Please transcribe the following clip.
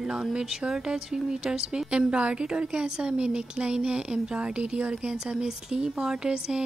Lawn में shirt है 3 metres में, एम्ब्रॉयडर्ड ऑर्गेन्जा में नेकलाइन है, एम्ब्रॉयडरी ऑर्गेन्जा में स्लीव बॉर्डर्स हैं।